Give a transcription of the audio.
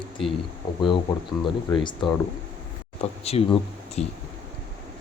ఉపయోగపడుతుందని గ్రహిస్తాడు. పక్షి విముక్తి.